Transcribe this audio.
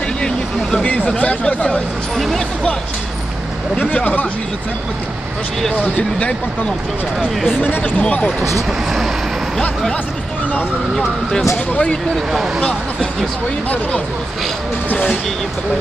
Тобі і за це платять. Ти мене штовхаєш. Роботяга, тобі і за це платять. Ти людей парканом включаєш. Ти мене не штовхаєш. Я собі стою на своїй території. На своїй дорозі.